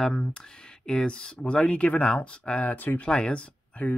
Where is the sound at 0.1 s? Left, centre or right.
Left.